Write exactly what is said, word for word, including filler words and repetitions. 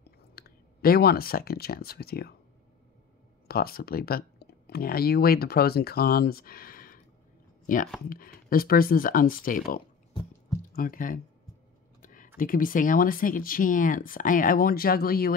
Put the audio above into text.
They want a second chance with you. Possibly, but yeah, you weighed the pros and cons. Yeah, this person's unstable. Okay. They could be saying, I want a second chance. I, I won't juggle you.